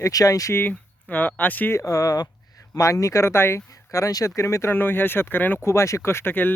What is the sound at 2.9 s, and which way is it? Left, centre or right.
Speech, left.